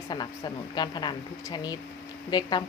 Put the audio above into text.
สนับสนุนการพนันทุกชนิด เด็กต่ำ